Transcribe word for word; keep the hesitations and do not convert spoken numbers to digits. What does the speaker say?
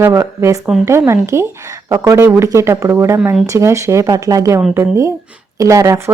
వేసుకుంటే మనకి పకోడీ ఉడికేటప్పుడు కూడా మంచిగా షేప్ అట్లాగే ఉంటుంది. ఇలా రఫ్.